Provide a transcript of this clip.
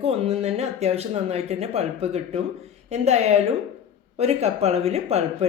ഒന്നും തന്നെ അത്യാവശ്യം നന്നായിട്ട് തന്നെ പൾപ്പ് കിട്ടും. എന്തായാലും ഒരു കപ്പ് അളവിൽ പൾപ്പ്.